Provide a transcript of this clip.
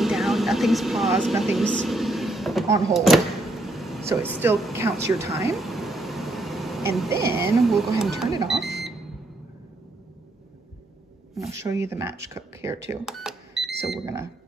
Down, nothing's paused, nothing's on hold. So it still counts your time. And then we'll go ahead and turn it off. And I'll show you the MatchCook here too. So we're gonna